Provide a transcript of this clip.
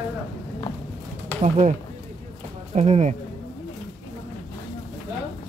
Mas Boy. Sini.